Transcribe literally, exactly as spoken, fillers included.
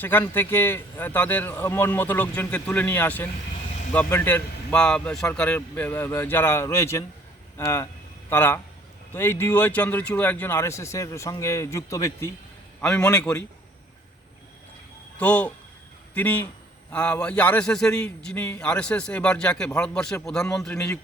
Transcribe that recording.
সেখান থেকে আহ, তাদের মন মতো লোকজনকে তুলে নিয়ে আসেন গভর্নমেন্টের বা সরকারের যারা রয়েছেন আহ, তারা। তো এই ডিওয়াই চন্দ্রচূড় একজন আরএসএসের সঙ্গে যুক্ত ব্যক্তি আমি মনে করি। তো তিনি আরএসএসেরই, যিনি আরএসএস এবার যাকে ভারতবর্ষের প্রধানমন্ত্রী নিযুক্ত।